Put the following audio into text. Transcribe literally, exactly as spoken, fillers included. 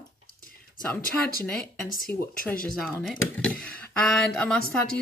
So I'm charging it and see what treasures are on it. And I must start